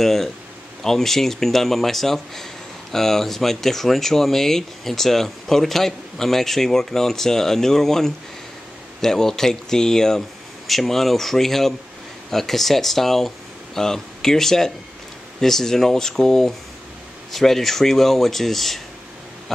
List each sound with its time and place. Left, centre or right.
0.0 s speech: centre